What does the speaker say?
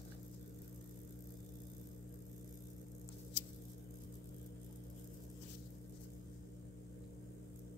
(no speech)